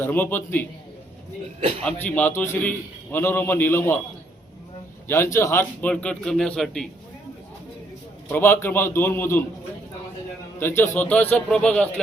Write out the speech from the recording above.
धर्मपत्नी आमची मातोश्री मनोरमा नीलमवार यांचं हात बळकट करण्यासाठी प्रभाग क्रमांक 2मधून त्यांच्या स्वतःचा प्रभाग असल्या.